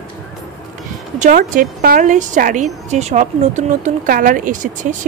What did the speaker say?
Georgette পার্লের শাড়ির যেসব নতুন নতুন কালার এসেছে।